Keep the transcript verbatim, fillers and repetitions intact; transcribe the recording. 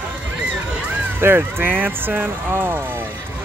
They're dancing. Oh.